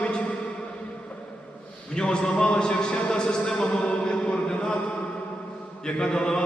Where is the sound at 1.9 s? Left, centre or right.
Left.